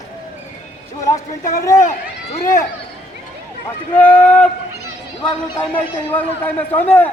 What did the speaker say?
Shiva, last minute ತಗೊಳ್ರಿ. Suri, first group. ಇವಾಗಲೂ time ಐತೆ, ಇವಾಗಲೂ ಟೈಮ್ ಐತೆ ಸ್ವಾಮಿ.